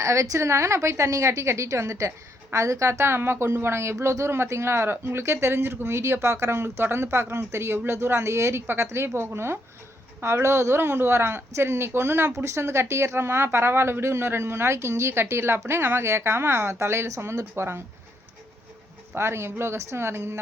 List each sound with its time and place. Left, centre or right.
0.0 s a woman's voice: right
3.0 s speech: right
19.1 s speech: right